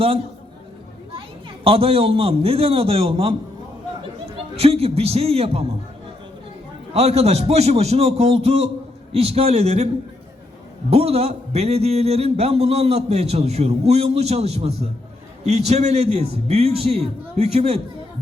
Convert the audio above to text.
Aday olmam. Neden aday olmam? Çünkü bir şey yapamam. Arkadaş, boşu boşuna o koltuğu işgal ederim. Burada belediyelerin, ben bunu anlatmaya çalışıyorum. Uyumlu çalışması. İlçe belediyesi, büyükşehir, hükümet.